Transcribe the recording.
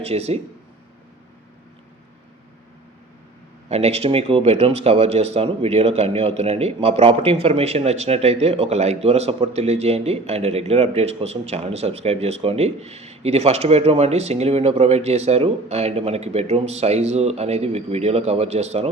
వచ్చేసి. And next మీకు bedrooms cover చేస్తాను, వీడియోలో కంటిన్యూ అవుతుందండి. మా ప్రాపర్టీ ఇన్ఫర్మేషన్ నచ్చినట్టయితే ఒక లైక్ ద్వారా సపోర్ట్ తెలియజేయండి. And regular updates కోసం ఛానల్ని సబ్స్క్రైబ్ చేసుకోండి. ఇది ఫస్ట్ బెడ్రూమ్ అండి. Single window provide చేశారు. అండ్ మనకి బెడ్రూమ్ సైజు అనేది మీకు వీడియోలో కవర్ చేస్తాను.